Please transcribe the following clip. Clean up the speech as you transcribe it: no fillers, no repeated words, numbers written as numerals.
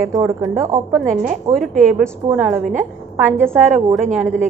ചേർത്ത് കൊടുക്കുന്നുണ്ട്. ഒപ്പം തന്നെ 1 ടേബിൾ സ്പൂൺ അളവിന് പഞ്ചസാര കൂടെ ഞാനിതിലേക്ക്